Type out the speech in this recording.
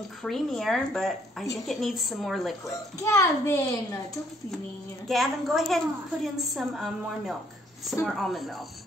Creamier, but I think it needs some more liquid. Gavin, don't be mean. Gavin, go ahead and put in some more milk, some more almond milk.